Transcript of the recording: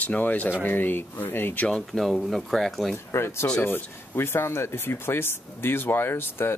Noise. I don't hear any junk, no crackling. Right. So we found that if you place these wires that